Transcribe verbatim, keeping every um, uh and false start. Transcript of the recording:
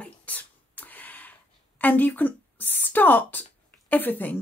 And you can start everything.